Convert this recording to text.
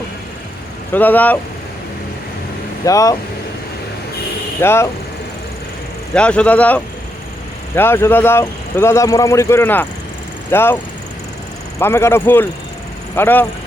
সোজা যাও, যাও যাও যাও, সোজা যাও, যাও, সোজা যাও, সোজা যাও, মোড়ামুড়ি করো না, যাও। বামে কাটো, ফুল কাটো।